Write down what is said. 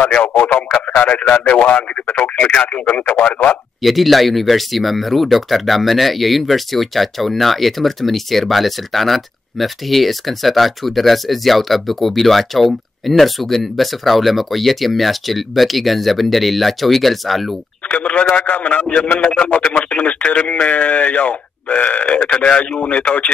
ያው ቦታውም ከፍታ ላይ ስላለ ውሃ እንግዲህ በተኩስ ምክንያት በምን ተቋርጧል። የዲላ ዩኒቨርሲቲ መምህሩ ዶክተር ዳመነ የዩኒቨርሲቲዎቻቸውና የትምህርት ሚኒስቴር ባለስልጣናት መፍትሄ እስክንሰጣችሁ ድረስ እዚያው ጠብቁ ቢሏቸውም እነርሱ ግን በስፍራው ለመቆየት የሚያስችል በቂ ገንዘብ እንደሌላቸው ይገልጻሉ። እስከምረጋጋ ምናምን የምን ነገር ነው። ትምህርት ሚኒስቴርም ያው በተለያዩ ሁኔታዎች።